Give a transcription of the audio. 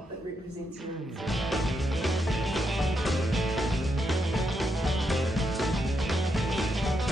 That represents your.